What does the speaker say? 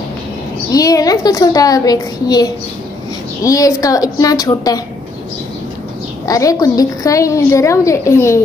ये है ना इसका छोटा ब्रेक, ये इसका इतना छोटा है। अरे कुछ दिखाई नहीं दे रहा मुझे।